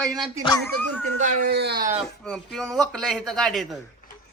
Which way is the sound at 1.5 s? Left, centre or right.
Right.